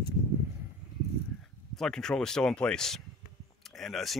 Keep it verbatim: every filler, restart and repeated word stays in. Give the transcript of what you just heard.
Flood control is still in place, and uh,